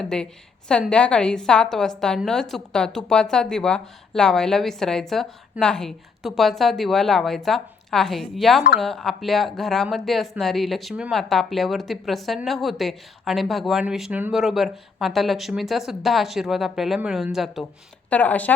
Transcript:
संध्याकाळी 7 वाजता न चुकता तुपाचा दिवा लावायला विसरायचं नाही. तुपाचा दिवा लावायचा आहे. यामुळं आपल्या घरामध्ये असणारी लक्ष्मी माता आपल्यावरती प्रसन्न होते आणि भगवान विष्णूंबरोबर माता लक्ष्मीचा सुद्धा आशीर्वाद आपल्याला मिळून जातो. तर अशा.